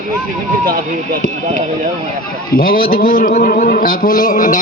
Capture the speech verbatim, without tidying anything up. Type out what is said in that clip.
Bhagabatipur Apollo.